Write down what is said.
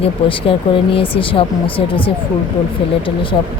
পরিষ্কার করে নিয়েছি, সব মুছে টুছে ফুল টুল ফেলে টেলে সব।